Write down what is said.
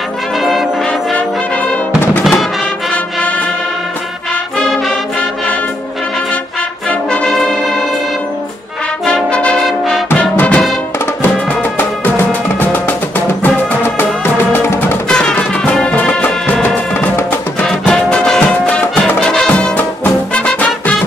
(no speech)